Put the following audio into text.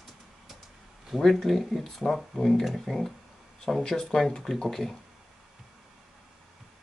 Weirdly, it's not doing anything, so I'm just going to click OK.